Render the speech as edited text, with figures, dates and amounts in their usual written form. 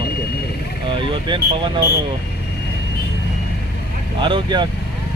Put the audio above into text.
ಇವತ್ತೇನು ಪವನ್ ಅವರು ಆರೋಗ್ಯ.